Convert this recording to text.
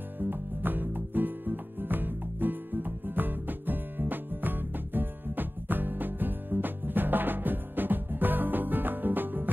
(no speech)